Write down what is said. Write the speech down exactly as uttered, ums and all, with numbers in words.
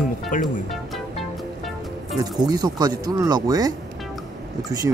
먹고 빨려고 해요. 야, 거기서까지 뚫으려고 해? 야, 조심.